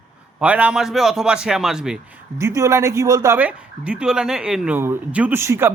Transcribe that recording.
হয় রাম আসবে অথবা শ্যাম আসবে। দ্বিতীয় লাইনে কি বলতে হবে? দ্বিতীয় লাইনে যেহেতু শিকা।